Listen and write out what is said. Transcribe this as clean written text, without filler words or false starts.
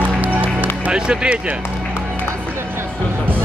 А еще третья.